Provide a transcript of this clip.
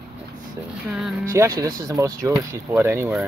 Let's see. Then She actually, this is the most jewelry she's bought anywhere.